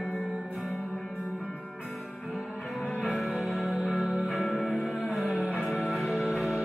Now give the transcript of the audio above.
(no speech)